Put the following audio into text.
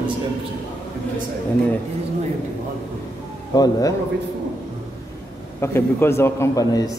It's empty. Empty side. Any There is no empty hall full. Hall, eh? All of it full. Okay, because our company is